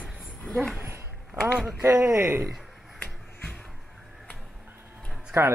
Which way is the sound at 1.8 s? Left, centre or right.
Right.